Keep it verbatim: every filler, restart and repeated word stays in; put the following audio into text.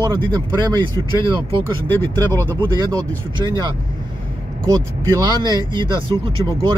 Moram da idem prema isključenju da vam pokažem gde bi trebalo da bude jedno od isključenja kod Pilane i da se uključimo gore.